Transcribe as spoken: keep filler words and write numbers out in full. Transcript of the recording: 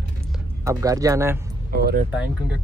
अब घर जाना है और टाइम क्योंकि।